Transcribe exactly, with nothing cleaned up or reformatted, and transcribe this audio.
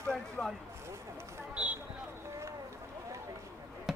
Defense, Ronnie.